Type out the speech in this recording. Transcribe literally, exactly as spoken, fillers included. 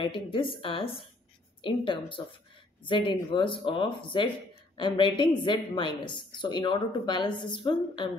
Writing this as in terms of z inverse of z. I am writing z minus. So in order to balance this one, I am